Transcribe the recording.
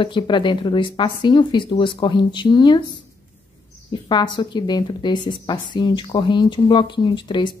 Aqui pra dentro do espacinho, fiz duas correntinhas e faço aqui dentro desse espacinho de corrente um bloquinho de 3